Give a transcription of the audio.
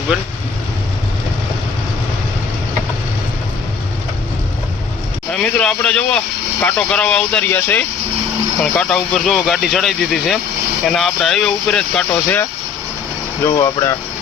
ઉપર. હવે મિત્રો, આપણે જુઓ કાંટો કરાવવા ઉતારી ગયા છે અને કાંટા ઉપર જુઓ ગાડી ચડાવી દીધી છે અને આપણે હાઈવે ઉપર જ કાંટો છે. જુઓ આપણે.